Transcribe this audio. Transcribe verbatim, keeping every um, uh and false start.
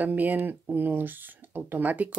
También unos automáticos.